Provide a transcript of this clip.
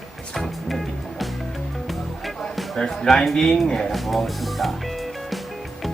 First grinding, ayan na po ang resulta.